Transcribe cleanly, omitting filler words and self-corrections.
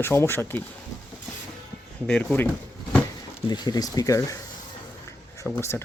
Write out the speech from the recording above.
সমস্যা কি বের করি দেখি। স্পিকার সবগুলো সেট।